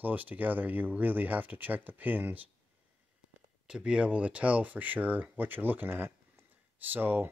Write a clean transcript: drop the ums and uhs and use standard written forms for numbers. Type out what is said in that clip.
Close together, you really have to check the pins to be able to tell for sure what you're looking at. So.